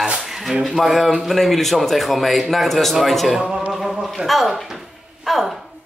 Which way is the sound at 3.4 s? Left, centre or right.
Right.